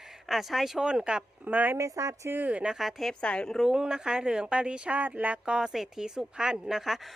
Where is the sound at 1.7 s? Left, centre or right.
Right.